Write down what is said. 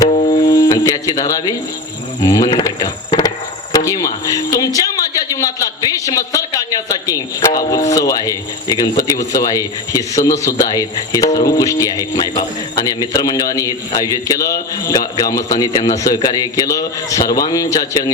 आणि त्याची धरावे मनगट. किंवा तुमच्या माझ्या जीवनातला द्वेष मत्सर काढण्यासाठी हा उत्सव आहे, हे गणपती उत्सव आहे, हे सण सुद्धा आहेत, हे सर्व गोष्टी आहेत मायबाप. आणि या मित्रमंडळांनी हे आयोजित केलं, ग्रामस्थांनी त्यांना सहकार्य केलं, सर्वांच्या चरणी.